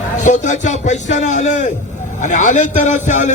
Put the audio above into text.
स्वतःच्या पैशानं आले आणि आले तर असे आले.